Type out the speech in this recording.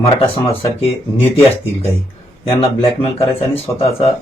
मराठा समाजासारखे नेते असतील काही, यांना ब्लॅकमेल करायचं आणि स्वतःचा.